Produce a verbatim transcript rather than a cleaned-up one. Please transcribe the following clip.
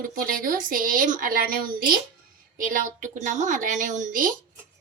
ఊడిపోలేదు, same అలానే ఉంది. ఎలా ఒత్తుకున్నామో అలానే ఉంది.